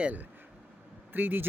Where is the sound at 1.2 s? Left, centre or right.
Right.